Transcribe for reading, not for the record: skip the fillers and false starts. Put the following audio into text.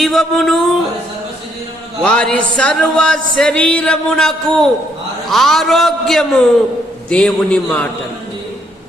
జీవమును వారి సర్వ శరీరమునకు ఆరోగ్యము దేవుని మాటలు.